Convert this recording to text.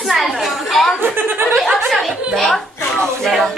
Okej, ja, kör vi. Bella. Bella.